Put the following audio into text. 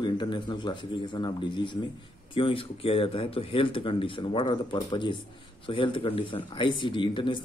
International classification of disease में क्यों इसको किया जाता है? तो health condition, what are the purposes? So health condition, ICD, international।